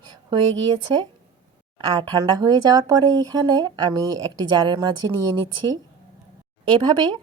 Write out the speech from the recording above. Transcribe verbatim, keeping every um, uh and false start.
হয়ে গিয়েছে। আর ঠান্ডা হয়ে যাওয়ার পরে এখানে আমি একটি জারের মাঝে নিয়ে নিচ্ছি। এভাবে।